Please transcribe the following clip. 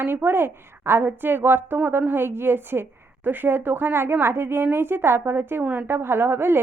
পানি পড়ে আর হচ্ছে গর্ত মতন হয়ে গিয়েছে। তো সেহেতু ওখানে আগে মাটি দিয়ে নিয়েছি, তারপর হচ্ছে উনুনটা ভালোভাবে।